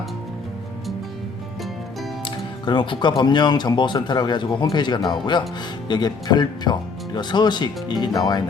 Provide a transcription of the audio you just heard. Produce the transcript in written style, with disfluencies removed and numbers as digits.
그러면 국가법령정보센터라고 해가지고 홈페이지가 나오고요. 여기에 별표 그리고 서식이 나와 있는.